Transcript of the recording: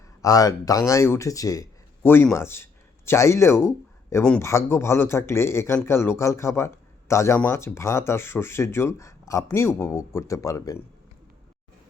আর ডাঙায় উঠেছে কই মাছ। চাইলেও এবং ভাগ্য ভালো থাকলে এখানকার লোকাল খাবার, তাজা মাছ, ভাত আর সর্ষের ঝোল আপনি উপভোগ করতে পারবেন।